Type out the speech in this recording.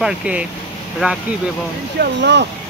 পার্কে রাকিব এবং ইনশাআল্লাহ।